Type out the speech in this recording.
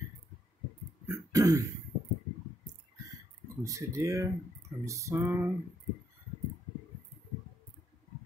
Conceder permissão.